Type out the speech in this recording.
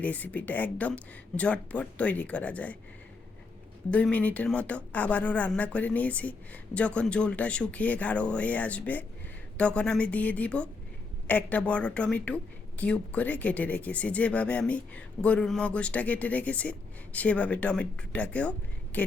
রেসিপিটা একদম ঝটপট তৈরি করা যায়। 2 মিনিটের মতো আবারও রান্না করে নিয়েছি। যখন ঝোলটা শুকিয়ে গাঢ় হয়ে আসবে তখন আমি দিয়ে দিব একটা বড় টমেটো কিউব করে কেটে রেখেছি। যেভাবে আমি গরুর মগজটা কেটে রেখেছি সেভাবে টমেটোটাকেও কেটে।